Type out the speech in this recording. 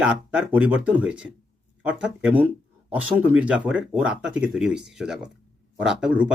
আত্মার পরিবর্তন হয়েছে। অর্থাৎ এমন অসংখ্য মীরজাফরের ওর আত্মা থেকে তৈরি হয়েছে, সোজা কথা। ওর আত্মাগুলো।